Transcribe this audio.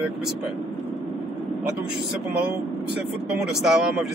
Jakoby super. A to už se pomalu se furt k tomu dostávám a.